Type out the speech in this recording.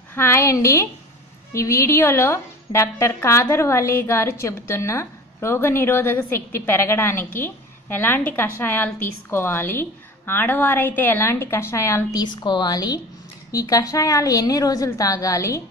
Hi అండి. ఈ వీడియోలో డాక్టర్ ఖాదర్ వలీ గారు చెబుతున్న రోగనిరోధక శక్తి పెరగడానికి ఎలాంటి కషాయాలు తీసుకోవాలి, ఆడవారైతే ఎలాంటి కషాయాలు తీసుకోవాలి, ఈ కషాయాలు ఎన్ని రోజులు తాగాలి.